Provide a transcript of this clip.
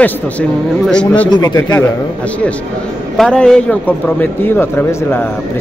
Puestos en una situación complicada, ¿no? Así es. Para ello han comprometido a través de la